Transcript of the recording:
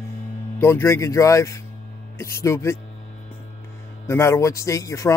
Don't drink and drive. It's stupid. No matter what state you're from.